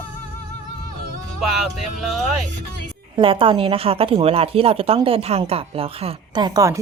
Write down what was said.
โอ้ผู้บ่าวเต็มเลย และตอนนี้นะคะก็ถึงเวลาที่เราจะต้องเดินทางกลับแล้วค่ะ แต่ก่อนที่